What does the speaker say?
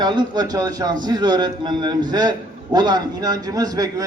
Fedakarlıkla çalışan siz öğretmenlerimize olan inancımız ve güven.